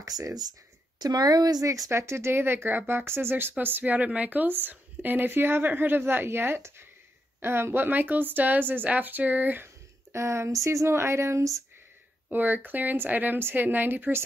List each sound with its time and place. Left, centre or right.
0.0 s a woman's voice: right
1.9 s speech: right
10.1 s speech: right
12.3 s speech: right